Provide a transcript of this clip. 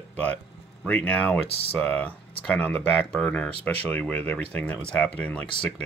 But right now it's kind of on the back burner, especially with everything that was happening, like sickness.